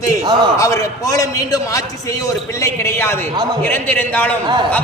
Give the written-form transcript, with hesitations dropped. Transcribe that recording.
அவரை போல மீண்டும் ஆட்சி செய்ய ஒரு பிள்ளை கிடையாது. இறந்திருந்தாலும்.